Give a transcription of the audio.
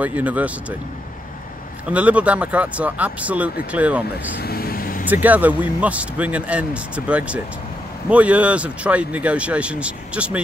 University. And the Liberal Democrats are absolutely clear on this. Together we must bring an end to Brexit. More years of trade negotiations just mean